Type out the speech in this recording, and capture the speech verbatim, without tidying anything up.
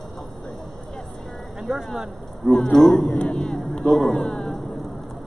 Endorsement. Group two, Doberman.